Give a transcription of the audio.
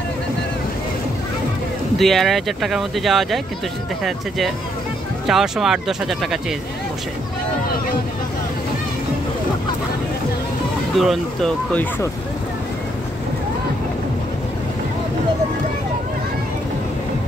2-2.5 হাজার টাকার মধ্যে যাওয়া যায়, কিন্তু দেখা যাচ্ছে যে যাওয়ার সময় 8-10 হাজার টাকা চেয়ে বসে। দুরন্ত কৈশোর।